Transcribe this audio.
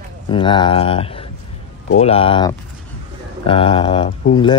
Là của là Phương Lê.